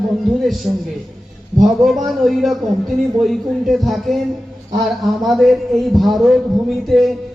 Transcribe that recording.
বন্ধুদের সঙ্গে। ভগবান ওই রকম, তিনি বৈকুণ্ঠে থাকেন, আর আমাদের এই ভারত ভূমিতে।